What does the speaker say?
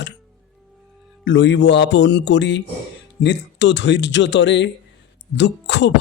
লইব আপন করি নিত্য ধৈর্য তরে দুঃখ।